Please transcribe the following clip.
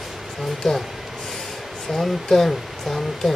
3点、3点、3点。